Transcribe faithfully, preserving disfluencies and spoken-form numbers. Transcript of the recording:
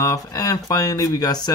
Off, and finally we got seven.